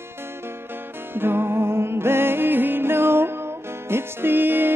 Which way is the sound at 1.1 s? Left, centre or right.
Right.